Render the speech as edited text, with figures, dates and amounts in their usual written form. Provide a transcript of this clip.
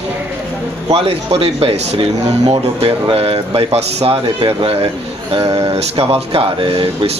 Quale potrebbe essere un modo per bypassare, per scavalcare questo?